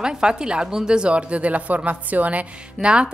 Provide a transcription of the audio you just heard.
Infatti l'album d'esordio della formazione, nata